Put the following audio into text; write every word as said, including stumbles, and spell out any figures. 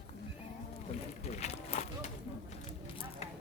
คนที่เกิด